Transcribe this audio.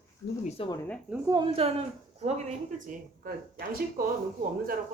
눈금 있어버리네. 눈금 없는 자는 구하기는 힘들지. 그러니까 양심껏 눈금 없는 자로.